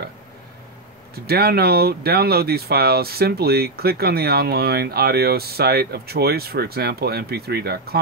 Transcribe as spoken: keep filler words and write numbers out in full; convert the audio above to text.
To download, download these files, simply click on the online audio site of choice, for example, M P three dot com.